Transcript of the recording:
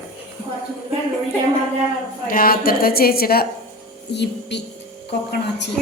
രാത്രിത്തെ ചേച്ചിയുടെ ഇപ്പി കൊക്കണാച്ചി.